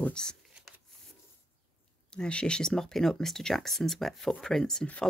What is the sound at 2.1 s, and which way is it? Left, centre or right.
Speech, left.